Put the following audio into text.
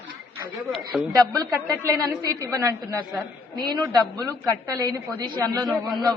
డబ్బులు కట్టట్లేనని seat ఇవ్వనంటున్నారు sir. నేను డబ్బులు కట్టలేని పొజిషన్ లో నువ్వు ఉన్నావు.